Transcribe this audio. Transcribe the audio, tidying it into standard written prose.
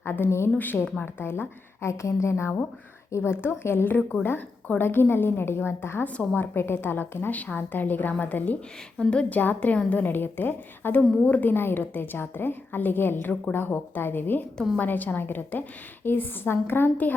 ಅದನ್ನೇನು ಶೇರ್ ಮಾಡ್ತಾಯಿಲ್ಲ. ಯಾಕೆಂದರೆ ನಾವು ಇವತ್ತು ಎಲ್ಲರೂ ಕೂಡ ಕೊಡಗಿನಲ್ಲಿ ನಡೆಯುವಂತಹ ಸೋಮವಾರಪೇಟೆ ತಾಲೂಕಿನ ಶಾಂತಹಳ್ಳಿ ಗ್ರಾಮದಲ್ಲಿ ಒಂದು ಜಾತ್ರೆ ಒಂದು ನಡೆಯುತ್ತೆ. ಅದು 3 ದಿನ ಇರುತ್ತೆ ಜಾತ್ರೆ. ಅಲ್ಲಿಗೆ ಎಲ್ಲರೂ ಕೂಡ ಹೋಗ್ತಾ ಇದ್ದೀವಿ. ತುಂಬಾ ಚೆನ್ನಾಗಿರುತ್ತೆ. ಈ ಸಂಕ್ರಾಂತಿ.